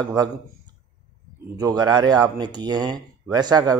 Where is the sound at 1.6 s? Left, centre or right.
Centre.